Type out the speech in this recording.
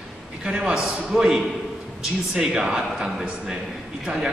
彼はすごい人生があったんですね。イタリア。